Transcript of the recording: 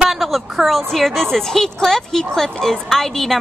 Bundle of curls here. This is Heathcliff. Heathcliff is ID number